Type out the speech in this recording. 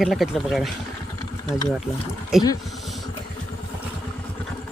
કેટલા કચરા પકડ્યા? હજુ આટલા.